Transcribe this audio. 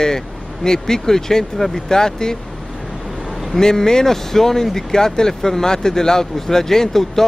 Nei piccoli centri abitati nemmeno sono indicate le fermate dell'autobus. La gente